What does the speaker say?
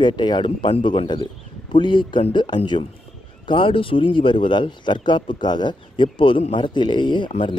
வேட்டையாடும் பண்பு கொண்டது. புலியைக் கண்டு அஞ்சும். காடு சுருங்கி வருவதால் தற்காப்புக்காக எப்போதும் மரத்திலேயே அமர்ந்து.